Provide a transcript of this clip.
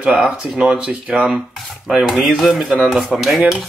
Etwa 80, 90 Gramm Mayonnaise miteinander vermengen.